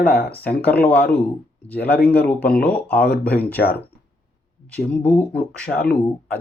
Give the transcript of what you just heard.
ఇక్కడ శంకరుల వారు జలలింగ రూపంలో ఆవిర్భవించారు. జంబూ వృక్షాలు.